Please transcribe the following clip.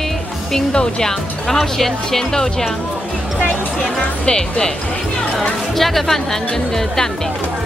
冰豆浆，然后咸豆浆。带一咸吗？对对，加个饭团跟个蛋饼。